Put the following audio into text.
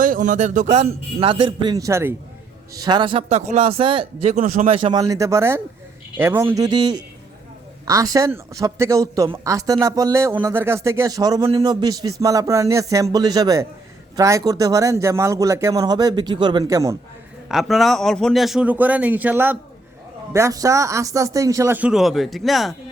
ওনাদের দোকান নাদের প্রিন্ট শাড়ি সারা সপ্তাহ খোলা আছে, যে কোনো সময় এসে মাল নিতে পারেন। এবং যদি আসেন সবথেকে উত্তম, আসতে না পারলে ওনাদের কাছ থেকে সর্বনিম্ন 20 পিস মাল আপনারা নিয়ে স্যাম্পল হিসাবে ট্রাই করতে পারেন যে মালগুলো কেমন হবে, বিক্রি করবেন কেমন। আপনারা অল্প নিয়ে শুরু করেন, ইনশাল্লাহ ব্যবসা আস্তে আস্তে ইনশাল্লাহ শুরু হবে, ঠিক না?